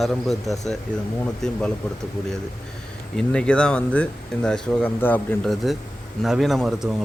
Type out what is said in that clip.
நரம்பு, தசை இது மூணுத்தையும் பலப்படுத்தக்கூடியது. இன்றைக்கி தான் வந்து இந்த அஸ்வகந்தா அப்படின்றது நவீன மருத்துவங்கள்.